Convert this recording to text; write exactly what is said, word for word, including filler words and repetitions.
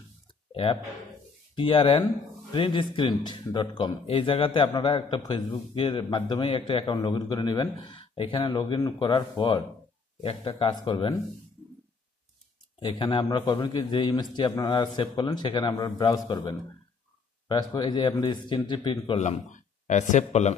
App P R N print screen dot com, এই জায়গাতে আপনারা একটা ফেসবুকের মাধ্যমে একটা account log in করে নেবেন। এখানে লগ ইন করার পর একটা কাজ করবেন, এখানে আপনারা করবেন কি, যে ইমেজটি আপনারা সেভ করলেন সেখানে আপনারা ব্রাউজ করবেন। ব্রাউজ করে এই যে আপনি স্ক্রিনটি প্রিন্ট করলাম, সেভ করলাম।